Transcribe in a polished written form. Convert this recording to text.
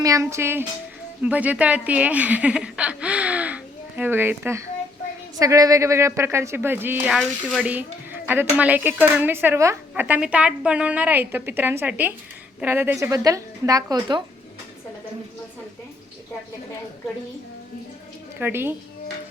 मी आमची भजी तळतीये. हे बघा, इथं सगळे वेगवेगळ्या प्रकारची भजी, आळूची वडी. आता तुम्हाला एक एक करून मी सर्व, आता मी ताट बनवणार आहे इथं पित्रांसाठी, तर आता त्याच्याबद्दल दाखवतो. चला तर मी तुम्हाला सांगते, इथे आपल्याकडे आहे कढी. कढी.